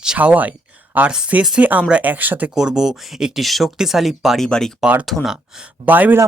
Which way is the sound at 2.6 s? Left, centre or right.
Centre.